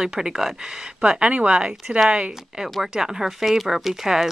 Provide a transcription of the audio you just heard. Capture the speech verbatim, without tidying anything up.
Pretty good. But anyway, today it worked out in her favor because